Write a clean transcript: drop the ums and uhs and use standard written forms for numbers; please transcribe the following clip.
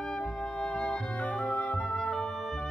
(no speech)